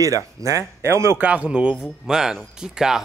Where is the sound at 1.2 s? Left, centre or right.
Centre.